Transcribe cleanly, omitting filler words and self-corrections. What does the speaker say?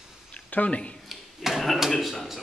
Tony? Yeah, I'm going to stand.